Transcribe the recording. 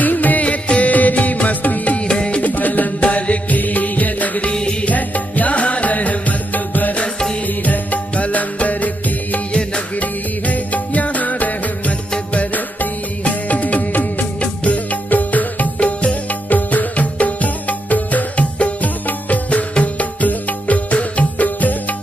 में तेरी मस्ती है। कलंदर की ये नगरी है, यहाँ रहमत बरसती है। कलंदर की ये नगरी है, यहाँ रहमत बरसती है।